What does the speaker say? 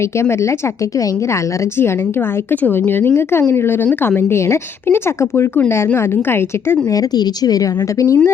കഴിക്കാൻ പറ്റില്ല, ചക്കയ്ക്ക് ഭയങ്കര അലർജിയാണ്. എനിക്ക് വായിക്ക ചൊറിഞ്ഞു. നിങ്ങൾക്ക് അങ്ങനെയുള്ളവരൊന്ന് കമൻറ്റ് ചെയ്യണേ. പിന്നെ ചക്കപ്പുഴുക്കുണ്ടായിരുന്നു, അതും കഴിച്ചിട്ട് നേരെ തിരിച്ചു വരുവാണ് കേട്ടോ. പിന്നെ ഇന്ന്.